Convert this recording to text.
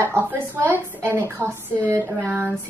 At Officeworks, and it costed around